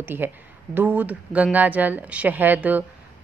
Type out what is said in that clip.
होती है। दूध, गंगा जल, शहद।